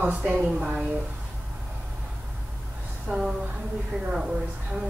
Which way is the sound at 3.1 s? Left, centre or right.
Centre.